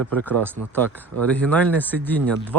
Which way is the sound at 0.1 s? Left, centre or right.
Centre.